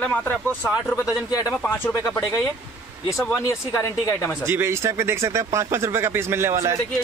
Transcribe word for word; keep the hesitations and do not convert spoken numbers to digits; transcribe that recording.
मात्र आपको साठ रुपए दर्जन की आइटम है, पाँच रुपए का पड़ेगा ये। ये सब वन ईयर्स की गारंटी का आइटम है सर। जी भैया, इस टाइप के देख सकते हैं पाँच पाँच रुपए का पीस मिलने वाला है। इसमें देखिए।